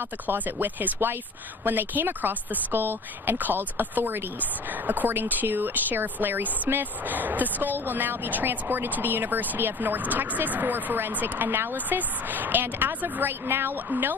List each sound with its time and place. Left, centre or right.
0.3 s speech: right